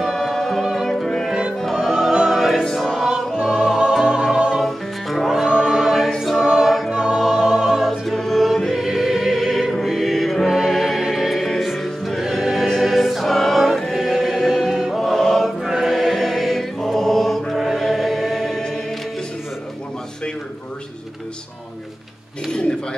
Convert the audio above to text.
Sacrifice of love, Christ our God, to thee we raise this our hymn of grateful praise. This is one of my favorite verses of this song. If I